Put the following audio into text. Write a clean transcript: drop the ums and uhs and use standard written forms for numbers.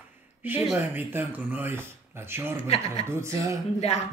Și vă invităm cu noi la ciorbă călduță. Da.